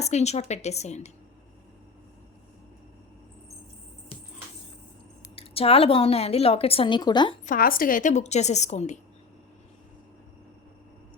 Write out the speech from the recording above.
Screen shot పెట్టేసేయండి. చాలా బాగున్నాయండి లాకెట్స్ అన్నీ కూడా. ఫాస్ట్గా అయితే బుక్ చేసేసుకోండి.